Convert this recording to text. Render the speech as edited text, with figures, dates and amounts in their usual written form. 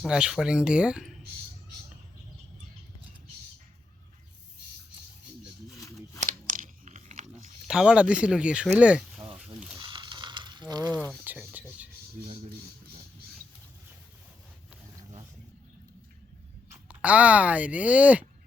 ঘাস ফড়িং দিয়ে। থাবাটা দিছিল কি শৈলে? ও আচ্ছা আচ্ছা আচ্ছা। আয় রে।